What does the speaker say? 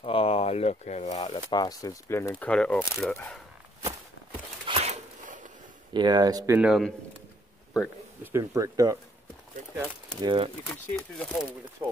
Oh, look at that, the bastards blimmin' cut it off, look. Yeah, it's been bricked up. Bricked up? Yeah. You can see it through the hole with a torch.